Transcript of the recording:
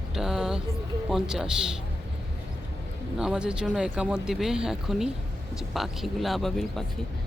1:50, নামাজের জন্য একামত দিবে এখনই। যে পাখিগুলো আবাবিল পাখি।